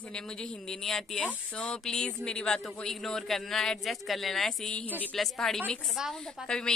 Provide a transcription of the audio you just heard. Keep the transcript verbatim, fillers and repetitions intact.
इन्हें मुझे हिंदी नहीं आती है, सो प्लीज मेरी बातों को इग्नोर करना, एडजस्ट कर लेना, ऐसे ही हिंदी प्लस पहाड़ी मिक्स। कभी मैं।